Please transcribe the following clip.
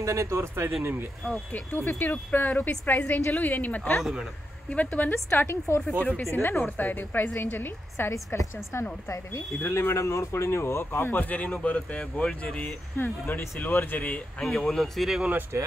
ಇಂದಾನೆ ತೋರಿಸ್ತಾ ಇದೀನಿ ನಿಮ್ಗೆ. Okay, 250 rupees price ರೇಂಜಲ್ಲೂ ಇದೆ ನಿಮ್ಮ ಹತ್ರ. ಹೌದು ಮೇಡಮ್. ಇವತ್ತು ಬಂದು ಸ್ಟಾರ್ಟಿಂಗ್ 450 ರುಪೀಸ್ ಇಂದ ನೋಡ್ತಾ ಇದೀವಿ. ಪ್ರೈಸ್ ರೇಂಜಲ್ಲಿ ಸ್ಯಾರೀಸ್ ಕಲೆಕ್ಷನ್ಸ್ ನ ನೋಡ್ತಾ ಇದೀವಿ. ಇದರಲ್ಲಿ ಮೇಡಮ್ ನೋಡ್ಕೊಳ್ಳಿ ನೀವು, ಕಾಪರ್ ಜರಿನೂ ಬರುತ್ತೆ, ಗೋಲ್ಡ್ ಜರಿ, ಇದು ನೋಡಿ ಸಿಲ್ವರ್ ಜರಿ, ಹಂಗೆ ಒಂದೊಂದು ಸೀರೆಗೂ ಅಷ್ಟೇ.